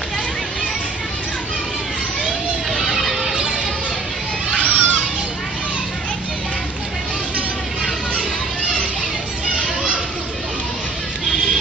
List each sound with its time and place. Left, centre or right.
2.7 s music: centre
4.6 s children playing: right